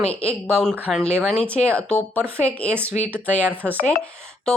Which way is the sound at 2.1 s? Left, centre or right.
Right.